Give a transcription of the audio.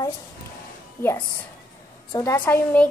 Yes. So that's how you make.